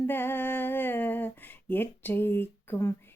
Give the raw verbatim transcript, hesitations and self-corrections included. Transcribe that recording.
எற்றைக்கும்.